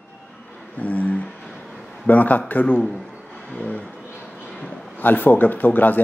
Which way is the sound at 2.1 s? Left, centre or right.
Left.